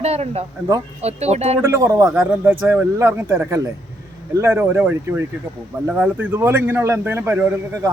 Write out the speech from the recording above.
എന്തോ ഒത്തുകൂടൽ കുറവാണ്. കാരണം എന്താ വെച്ചാൽ എല്ലാവർക്കും തിരക്കല്ലേ, എല്ലാവരും ഓരോ വഴിക്കൊക്കെ പോകും. വല്ല കാലത്ത് ഇതുപോലെ ഇങ്ങനെയുള്ള എന്തെങ്കിലും പരിപാടികൾക്കൊക്കെ.